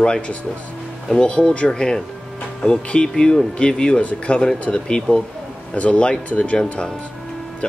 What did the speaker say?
Righteousness, and will hold your hand. I will keep you and give you as a covenant to the people, as a light to the Gentiles, to